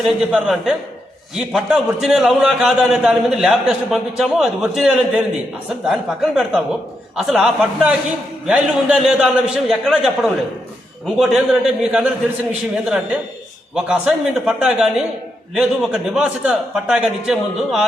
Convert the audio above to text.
ఏం చెప్పారు అంటే, ఈ పట్టా ఒరిజినల్ అవునా కాదా అనే దాని మీద ల్యాబ్ టెస్ట్ పంపించాము, అది ఒరిజినల్ అని తేలింది. అసలు దాన్ని పక్కన పెడతాము, అసలు ఆ పట్టాకి వాల్యూ ఉందా లేదా అన్న విషయం ఎక్కడా చెప్పడం లేదు. ఇంకోటి ఏంటంటే, మీకు అందరికీ తెలిసిన విషయం ఏంటంటే, ఒక అసైన్మెంట్ పట్టా కానీ లేదు ఒక నివాసిత పట్టా కానీ ఇచ్చే ముందు ఆ